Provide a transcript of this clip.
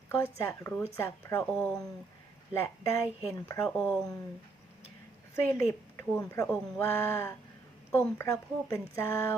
ก็จะรู้จักพระองค์และได้เห็นพระองค์ ฟีลิปทูลพระองค์ว่า องค์พระผู้เป็นเจ้า